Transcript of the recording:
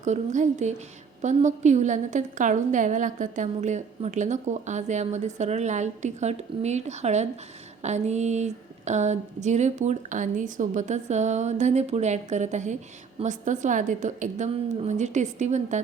करून घालते, पण मग पिहूला ना त्यात काढून द्याव्या लागतात, त्यामुळे म्हटलं नको. आज यामध्ये सरळ लाल तिखट, मीठ, हळद आणि जिरेपूड आणि सोबतच धनेपूड ॲड करत आहे. मस्त स्वाद येतो एकदम, म्हणजे टेस्टी बनतात.